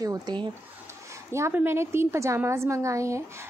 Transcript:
होते हैं। यहाँ पे मैंने 3 पजामाज मंगाए हैं।